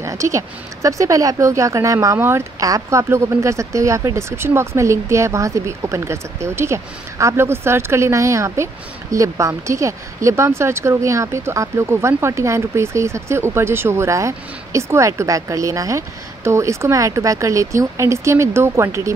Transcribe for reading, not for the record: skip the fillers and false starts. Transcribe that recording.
ठीक है। सबसे पहले आप लोगों को क्या करना है, मामाअर्थ ऐप को आप लोग ओपन कर सकते हो या फिर डिस्क्रिप्शन बॉक्स में लिंक दिया है वहाँ से भी ओपन कर सकते हो, ठीक है। आप लोग को सर्च कर लेना है यहाँ पे लिप बाम, ठीक है। Lip balm search करोगे यहाँ पे तो आप लोग को 149 रुपीज़ का ये सबसे ऊपर जो शो हो रहा है इसको add to bag कर लेना है। तो इसको मैं add to bag कर लेती हूँ एंड इसकी हमें दो क्वान्टिटी।